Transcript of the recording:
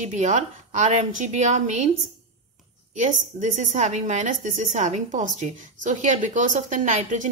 RMgBr means, yes, this is having minus, this is having positive. So here, because of the nitrogen